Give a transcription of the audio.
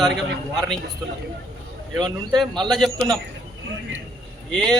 మీకు వార్నింగ్ ఇస్తున్నాం. ఏమన్నా ఉంటే మళ్ళీ చెప్తున్నాం, ఏ.